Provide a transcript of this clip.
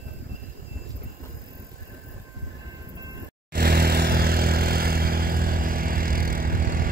(no speech)